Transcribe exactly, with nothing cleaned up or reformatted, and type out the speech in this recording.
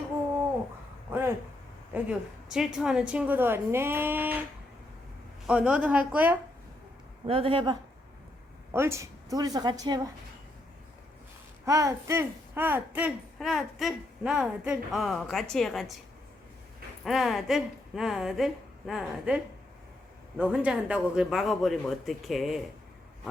아이고, 오늘 여기 질투하는 친구도 왔네. 어, 너도 할 거야? 너도 해봐. 옳지. 둘이서 같이 해봐. 하나, 둘, 하나, 둘, 하나, 둘, 하나, 둘. 어, 같이 해, 같이. 하나, 둘, 하나, 둘, 하나, 둘. 너 혼자 한다고 그걸 막아버리면 어떡해.